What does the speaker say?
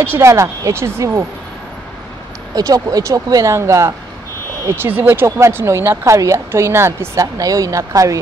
Ekirala ekizibu ekyokubeera nga ekizibu ekyokuba nti noolina career, toyina mpisa, naye olina career.